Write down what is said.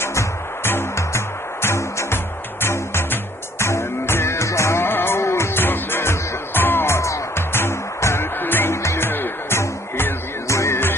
And his house was his art, and nature his wish.